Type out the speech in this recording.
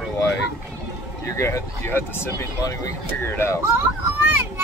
Like, you have to send me the money. We can figure it out.